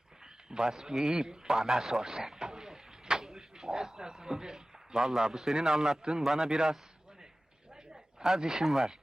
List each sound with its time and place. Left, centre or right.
0.5 s a man's voice: centre
1.1 s a sound: centre
5.6 s a man's voice: centre
8.2 s a man's voice: centre